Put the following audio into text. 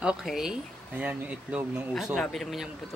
Okay. Ayan, yung itlog ng uso. Ah, grabe naman yung buto.